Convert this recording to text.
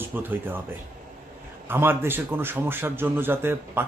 মজবুত হইতে হবে। আমার দেশের কোনো সমস্যার জন্য যাতে